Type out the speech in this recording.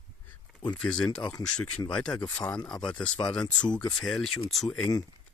Und wir sind auch ein Stückchen weiter gefahren, aber das war dann zu gefährlich und zu eng.